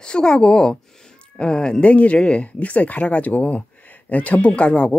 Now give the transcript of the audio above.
쑥하고 냉이를 믹서에 갈아가지고 전분가루하고.